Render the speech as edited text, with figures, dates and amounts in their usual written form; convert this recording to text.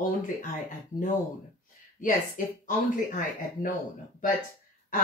Only I had known. Yes, if only I had known. But